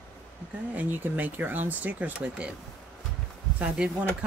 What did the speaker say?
Okay, and you can make your own stickers with it. So I did want to